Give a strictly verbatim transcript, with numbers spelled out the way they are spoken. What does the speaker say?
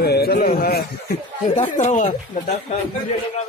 চলো, হ্যাঁ। ডাক্তার হওয়া। ডাক্তার।